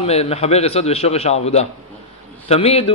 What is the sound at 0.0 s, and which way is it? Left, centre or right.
A man's voice, centre.